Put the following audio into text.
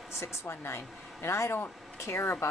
619. And I don't care about